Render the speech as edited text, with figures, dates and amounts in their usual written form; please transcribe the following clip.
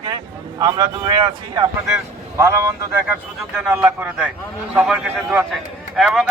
আমরা দূরে আছি, আপনাদের ভালো মন্দ দেখার সুযোগ যেন আল্লাহ করে দেয়, সবার কাছে দোয়া চাই। এবং।